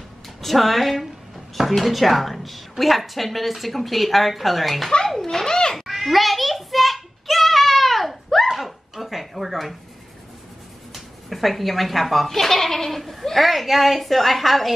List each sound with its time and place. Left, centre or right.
0.4 s speech: centre
5.2 s speech: centre
5.8 s a sound: centre
8.5 s dog: centre
11.2 s speech: centre